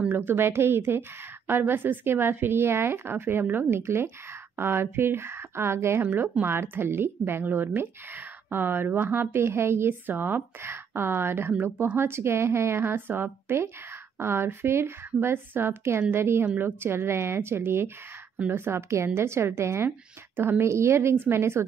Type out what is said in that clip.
हम लोग तो बैठे ही थे। और बस उसके बाद फिर ये आए और फिर हम लोग निकले और फिर आ गए हम लोग मारथल्ली बेंगलोर में, और वहाँ पे है ये शॉप। और हम लोग पहुँच गए हैं यहाँ शॉप पे। और फिर बस शॉप के अंदर ही हम लोग चल रहे हैं। चलिए हम लोग शॉप के अंदर चलते हैं। तो हमें इयर रिंग्स मैंने सोचा।